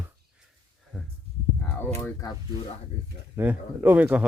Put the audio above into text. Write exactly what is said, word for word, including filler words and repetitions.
โอ้ยครับจูระ นี่โอ้ไม่ก็.